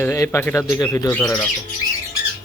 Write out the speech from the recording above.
এই পাখিটার দিকে ভিডিও ধরে রাখো।